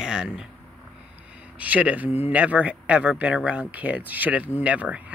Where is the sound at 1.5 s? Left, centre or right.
Centre.